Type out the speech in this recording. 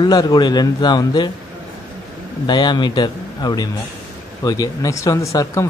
ஃபுல்லாக இருக்கக்கூடிய லென்த் தான் வந்து டயாமீட்டர் அப்படிம்போம். ஓகே, நெக்ஸ்ட் வந்து சர்க்கம்.